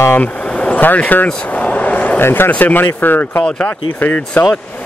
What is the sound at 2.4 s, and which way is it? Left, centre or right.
Speech, left.